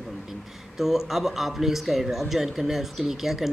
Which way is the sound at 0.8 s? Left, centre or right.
Centre.